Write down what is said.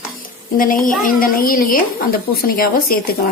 இந்த நெய்யிலேயே அந்த பூசணிக்காவை சேர்த்துக்கலாம்.